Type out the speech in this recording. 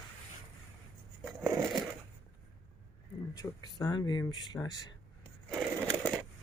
Çok güzel büyümüşler.